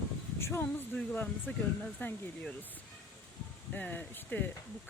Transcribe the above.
Çoğumuz duygularımızı görmezden geliyoruz. İşte bu.